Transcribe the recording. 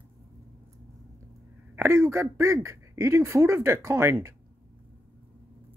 How do you get big eating food of that kind?